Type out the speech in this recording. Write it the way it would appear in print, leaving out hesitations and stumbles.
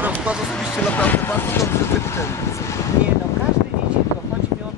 Was osobiście naprawdę bardzo dobrze ceni ten. Nie no, każdy widzi, tylko chodzi mi o